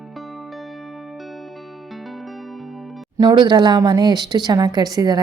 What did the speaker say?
ನೋಡಿದ್ರಲ್ಲ, ಮನೆ ಎಷ್ಟು ಚೆನ್ನಾಗಿ ಕಟ್ಸಿದ್ದಾರೆ.